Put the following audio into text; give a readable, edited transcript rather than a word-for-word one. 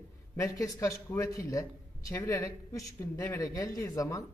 merkez kaç kuvvetiyle çevirerek 3000 devire geldiği zaman.